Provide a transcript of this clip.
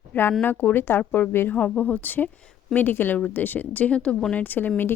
রান্না করে তারপর বের হব হচ্ছে মেডিকেলের উদ্দেশ্যে। যেহেতু বোনের ছেলে।